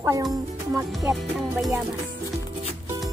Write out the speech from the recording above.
Kayong umakyat ng bayabas.